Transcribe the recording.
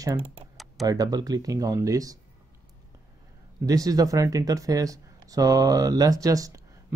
By double clicking on this. This is the front interface. So let's just